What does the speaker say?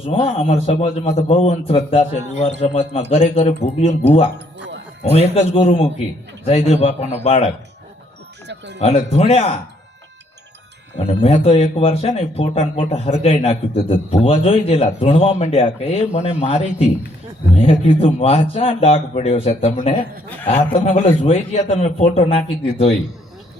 છું. અમારા સમાજમાં તો બહુ અંધશ્રદ્ધા છે. લુહાર સમાજમાં ઘરે ઘરે ભૂમિ ભુવા. હું એક જ ગુરુમુખી, જયદેવ બાપાનો બાળક. અને ધૂણ્યા. અને મેં તો એકવાર છે ને ફોટા ને ફોટા હરગાઈ નાખ્યું હતું. ભુવા જોઈ ગયેલા, ધૂણવા માંડ્યા કે એ મને મારી હતી. મેં કીધું, માં ચા ડાઘ પડ્યો છે તમને? આ તમે ભલે જોઈ ગયા, તમે ફોટો નાખી દીધો. ઈ.